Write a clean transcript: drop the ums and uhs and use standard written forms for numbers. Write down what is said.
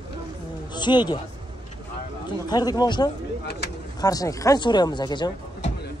Suyagi. Qayerdagi mashina? Qarshiniki. Qancha so'rayapmiz, akajon?